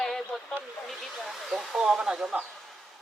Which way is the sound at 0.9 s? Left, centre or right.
Centre.